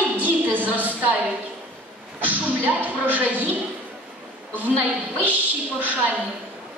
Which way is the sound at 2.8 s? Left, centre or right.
Right.